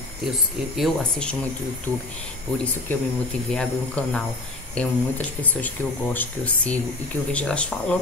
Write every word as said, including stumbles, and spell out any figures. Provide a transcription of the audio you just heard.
Eu, eu assisto muito YouTube, por isso que eu me motivei a abrir um canal. Tenho muitas pessoas que eu gosto, que eu sigo e que eu vejo elas falando.